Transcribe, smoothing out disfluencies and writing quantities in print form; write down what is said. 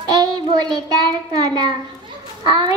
এই বলে তার কানা। আমি।